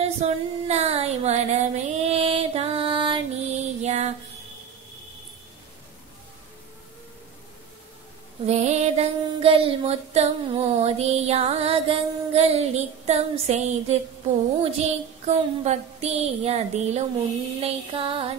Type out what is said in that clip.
சொன்னாய் மனமே தானியா. வேதங்கள் மொத்தம் ஓதி யாகங்கள் நித்தம் செய்து பூஜிக்கும் பக்தி அதிலும் உன்னை காண.